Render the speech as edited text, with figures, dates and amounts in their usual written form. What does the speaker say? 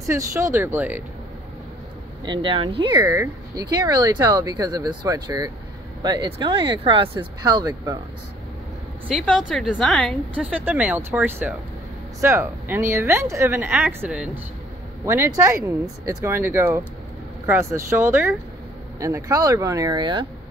His shoulder blade. And down here, you can't really tell because of his sweatshirt, but it's going across his pelvic bones. Seatbelts are designed to fit the male torso. So, in the event of an accident, when it tightens, it's going to go across the shoulder and the collarbone area.